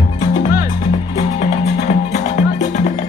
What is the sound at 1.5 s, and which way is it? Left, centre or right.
Music, left.